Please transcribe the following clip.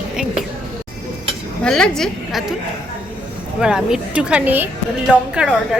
Thank you. ভালো লাগছে রাতুল? এবার আমি একটুখানি লঙ্কার অর্ডার।